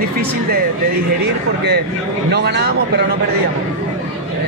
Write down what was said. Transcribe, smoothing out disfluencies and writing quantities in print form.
Difícil de digerir porque no ganábamos, pero no perdíamos.